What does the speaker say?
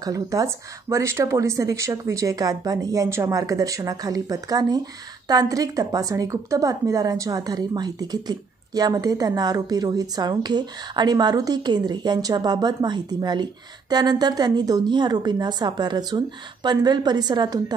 दाखल होताच वरिष्ठ पोलीस निरीक्षक विजय कातबाने यांच्या मार्गदर्शनाखाली पथकाने तांत्रिक तपास आणि गुप्त बातमीदारांच्या आधारे माहिती घेतली. यामध्ये त्यांना आरोपी रोहित साळुंखे आणि मारुती केंद्रे यांच्याबाबत माहिती मिळाली. त्यानंतर त्यांनी दोन्ही आरोपींना सापळा रचून पनवेल परिसरातून.